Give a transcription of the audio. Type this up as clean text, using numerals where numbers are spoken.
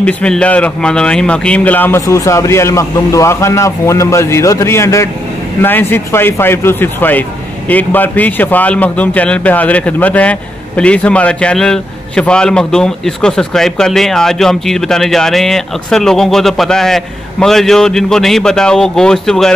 बिस्मिल्लाहिर्रहमानिर्रहीम। हकीम गुलाम मसूद साबरी अल मखदूम दवाखाना, phone number 0300 9655265। एक बार फिर शफा अल मखदूम चैनल पे हाजिर खिदमत है। प्लीज़ हमारा चैनल शफा अल मखदूम इसको सब्सक्राइब कर लें। आज जो हम चीज़ बताने जा रहे हैं, अक्सर लोगों को तो पता है, मगर जो जिनको नहीं पता वो गोश्त वगैरह।